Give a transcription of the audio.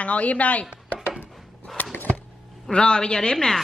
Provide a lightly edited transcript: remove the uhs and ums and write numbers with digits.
Ngồi im đây. Rồi bây giờ đếm nè.